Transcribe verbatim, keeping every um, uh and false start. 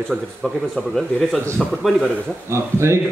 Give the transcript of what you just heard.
चलचित्र पक्कै पनि सपोर्ट गरेको, धेरै चलचित्र सपोर्ट पनि गरेको छ। एक।